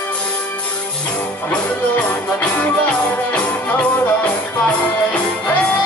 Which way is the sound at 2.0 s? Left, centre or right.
Centre.